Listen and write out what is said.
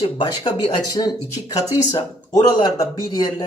Başka bir açının iki katıysa oralarda bir yerler.